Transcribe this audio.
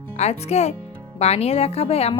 আজকে বানিয়ে দেখাবে।